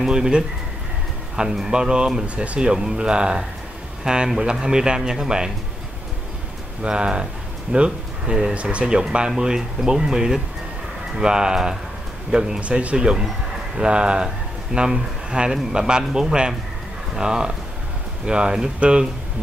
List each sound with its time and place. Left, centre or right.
0.0 s speech: centre
6.8 s speech: centre
12.5 s speech: right